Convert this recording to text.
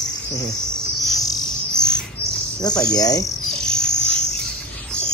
Rất là dễ.